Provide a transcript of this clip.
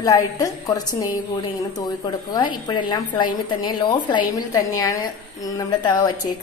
ായിട്ട് കുറച്ച് നെയ്യ് കൂടി ഇങ്ങനെ തൂവി കൊടുക്കുക. ഇപ്പോഴെല്ലാം ഫ്ലെയിമിൽ തന്നെ, ലോ ഫ്ലെയിമിൽ തന്നെയാണ് നമ്മുടെ തവ വച്ചേക്കുന്നത്.